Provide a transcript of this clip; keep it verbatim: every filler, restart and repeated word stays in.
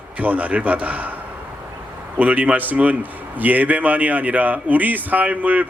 변화를 받아. 오늘 이 말씀은 예배만이 아니라 우리 삶을